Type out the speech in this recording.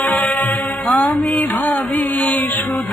আমি ভাবি শুধু।